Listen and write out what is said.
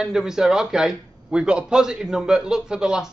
And we say, okay, we've got a positive number, look for the last